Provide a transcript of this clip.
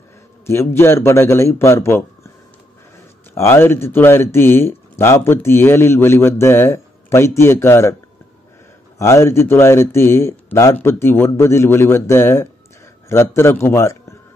எம்ஜிஆர் படங்களை பார்ப்போம். 1947இல் வெளிவந்த பைத்தியக்காரன், 1949இல் வெளிவந்த ரத்னகுமார்.